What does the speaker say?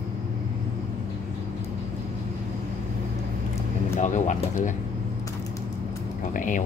Để mình đo cái hoành thử, đo cái eo.